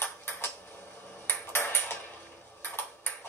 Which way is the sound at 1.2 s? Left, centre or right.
Left.